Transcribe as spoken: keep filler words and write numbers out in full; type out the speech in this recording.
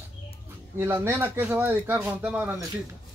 ¿Y la nena qué se va a dedicar cuando esté más grandecita?